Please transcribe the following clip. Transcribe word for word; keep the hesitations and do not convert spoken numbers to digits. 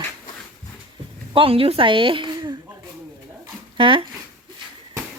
กล้องอยู่ใส ฮะ